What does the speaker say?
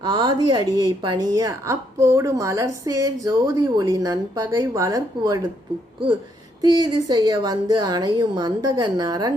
ஆதி அடியை பணிய அப்போடு மலர்சேர் ஜோதி ஒளி நண்பகை வளர்குவடுப்புக்கு தீது செய்ய வந்து அணையும் அந்தகன்.